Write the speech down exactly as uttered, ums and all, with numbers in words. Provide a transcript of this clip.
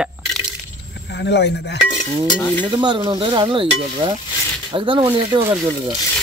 அனல வைனதா? மிதமாக இருக்கணுன்றாரு, அனல் வைக்க சொல்கிறேன். அதுக்கு தானே ஒன்று எட்டு உட்கார சொல்லுங்க.